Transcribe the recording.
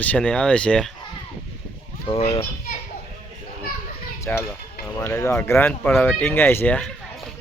દર્શને આવે છે. તો ચાલો, અમારે જો આ ગ્રંથ પણ હવે ટીંગાય છે.